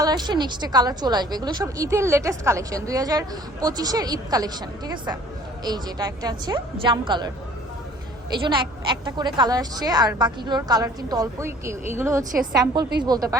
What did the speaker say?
Colour আসছে, next colour চলে আসবে। এগুলো সব ঈদের লেটেস্ট কালেকশন, 2025-এর ঈদ কালেকশন, ঠিক আছে? এই যেটা একটা আছে জাম কালার, এই জন্য একটা করে কালার আসছে, আর বাকিগুলোর কালার কিন্তু অল্পই। এইগুলো হচ্ছে স্যাম্পল পিস বলতে পারেন।